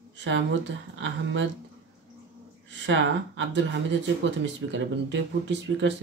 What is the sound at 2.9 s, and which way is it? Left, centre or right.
Speech, right.